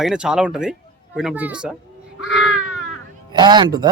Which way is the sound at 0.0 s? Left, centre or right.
Centre.